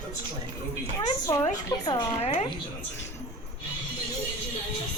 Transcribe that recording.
अरे पर्स कुठं आहे?